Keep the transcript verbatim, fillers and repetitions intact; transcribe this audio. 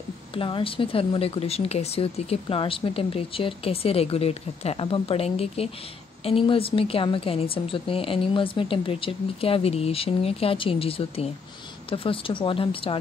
Plants में thermoregulation कैसे होती है कि प्लांट्स में टेम्परेचर कैसे रेगुलेट करता है। अब हम पढ़ेंगे कि एनिमल्स में क्या मैकेनिज्म्स होते हैं, एनिमल्स में टेम्परेचर की क्या वेरिएशन या क्या चेंजेस होती हैं। तो first of all हम स्टार्ट।